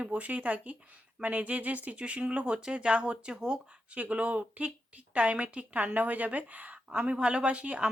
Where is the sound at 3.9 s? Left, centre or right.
Right.